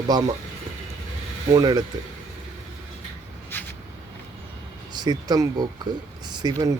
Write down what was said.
Obama 3 எழுத்து. சித்தம்போக்கு சிவன்.